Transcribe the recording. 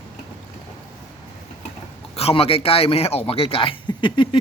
เข้ามาใกล้ๆ ไม่ให้ออกมาไกลๆ